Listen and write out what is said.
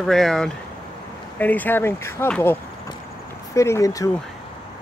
Around, and he's having trouble fitting into.